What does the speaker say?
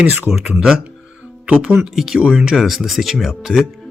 Tenis kortunda topun iki oyuncu arasında seçim yaptığı.